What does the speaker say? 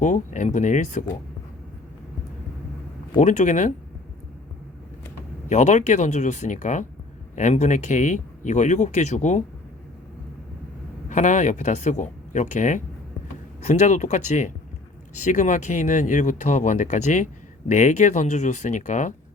N분의 1 쓰고, 오른쪽에는 8개 던져줬으니까 n분의 k 이거 7개 주고 하나 옆에다 쓰고, 이렇게 분자도 똑같이 시그마 k는 1부터 무한대까지 4개 던져줬으니까.